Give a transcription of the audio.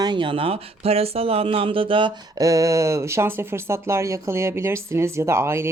Yana. Parasal anlamda da şans ve fırsatlar yakalayabilirsiniz ya da aile.